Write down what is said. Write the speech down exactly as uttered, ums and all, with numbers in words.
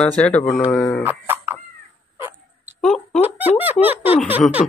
நான் சேட்டை பண்ணுவேன்.